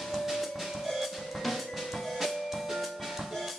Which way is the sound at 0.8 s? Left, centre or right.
Centre.